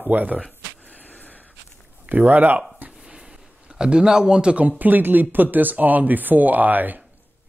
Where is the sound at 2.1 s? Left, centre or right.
Right.